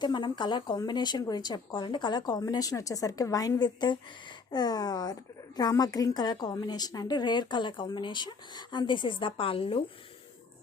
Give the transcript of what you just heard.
అయితే మనం colour combination గురించి చెప్పుకోవాలంటే, కలర్ కాంబినేషన్ వచ్చేసరికి wine with Rama green colour combination అంటే rare colour combination. And this is the pallu.